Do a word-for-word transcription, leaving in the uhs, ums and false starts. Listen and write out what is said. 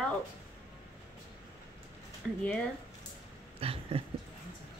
Out. Yeah.